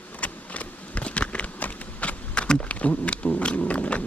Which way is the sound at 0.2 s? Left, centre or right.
Left.